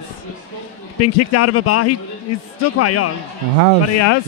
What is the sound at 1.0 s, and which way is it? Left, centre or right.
A man's voice, left.